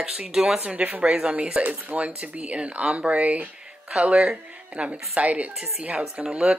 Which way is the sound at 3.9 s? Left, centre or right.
Right.